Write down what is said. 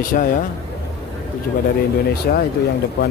Indonesia ya. Itu juga dari Indonesia, itu yang depan.